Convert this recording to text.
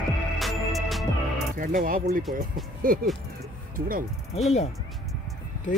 ചേട്ടന്റെ വാ പൊള്ളിപ്പോയോ? ചൂടാവും. അല്ലല്ല.